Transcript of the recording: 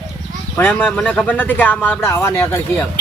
પણ એમાં મને ખબર નથી કે આ મારા આપણે આવા નીકળશે એમ.